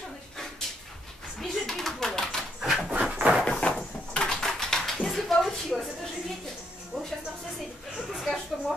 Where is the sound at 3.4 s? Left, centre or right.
Centre.